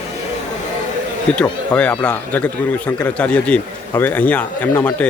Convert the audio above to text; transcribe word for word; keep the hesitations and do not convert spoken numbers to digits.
મિત્રો, હવે આપણા જગતગુરુ શંકરાચાર્યજી હવે અહીંયા એમના માટે.